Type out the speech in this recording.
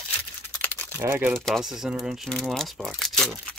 Yeah, I got a Thassa's Intervention in the last box, too.